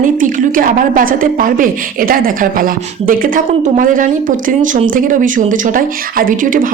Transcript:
পিকলুকে আবার বাঁচাতে পারবে, এটা দেখার পালা। দেখতে থাকুন তোমাদের রানী প্রতিদিন সোম থেকে রবি সন্ধ্যে 6টায়। আর ভিডিওটি।